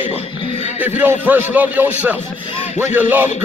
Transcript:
If you don't first love yourself, when you love